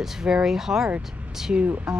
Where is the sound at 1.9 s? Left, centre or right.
Centre.